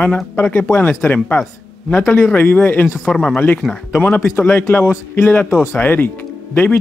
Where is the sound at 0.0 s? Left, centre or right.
Left.